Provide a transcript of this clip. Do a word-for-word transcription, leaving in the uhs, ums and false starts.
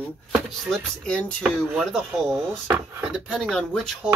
Slips into one of the holes, and depending on which hole